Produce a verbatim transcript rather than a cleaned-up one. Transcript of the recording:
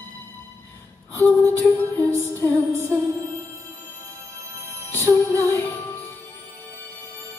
All I wanna do is dance tonight.